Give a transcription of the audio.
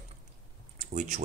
Which